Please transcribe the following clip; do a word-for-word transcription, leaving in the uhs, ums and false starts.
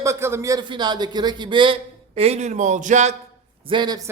Bakalım yarı finaldeki rakibi Eylül mü olacak? Zeynep.